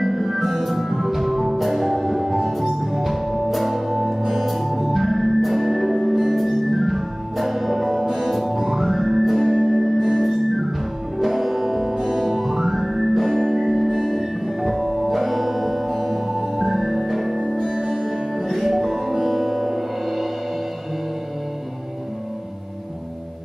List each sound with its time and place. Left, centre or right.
0.0 s music: centre
11.1 s music: centre
13.3 s music: centre
13.7 s music: centre
17.5 s music: centre
17.7 s music: centre